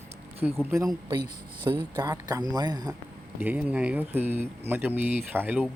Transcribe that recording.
คือคุณไม่ต้องไปซื้อการ์ดกันไว้ฮะ เดี๋ยวยังไงก็คือมันจะมีขายรู